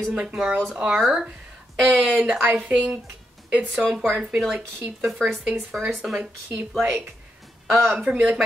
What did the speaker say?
And like morals are. And I think it's so important for me to like keep the first things first and like keep like for me like my